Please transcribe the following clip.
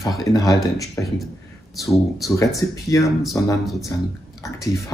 Fachinhalte entsprechend zu rezipieren, sondern sozusagen aktiv